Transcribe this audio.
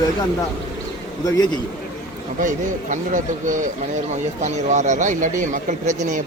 அந்த உதவியை செய்யும். அப்போ இது கண்துடைப்புக்கு மனிதர் உயர்ஸ்தானியர் வாராரா இல்லாட்டி மக்கள் பிரச்சனையை?